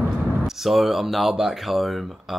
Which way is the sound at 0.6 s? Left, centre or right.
Centre.